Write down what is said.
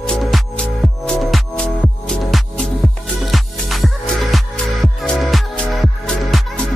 (no speech)